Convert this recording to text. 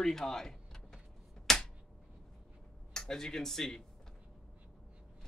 Pretty high, as you can see.